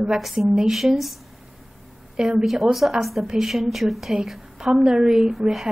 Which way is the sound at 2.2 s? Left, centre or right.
Centre.